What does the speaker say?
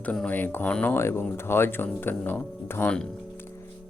নয়ে ঘন এবং ধ যন্তন্য ধন।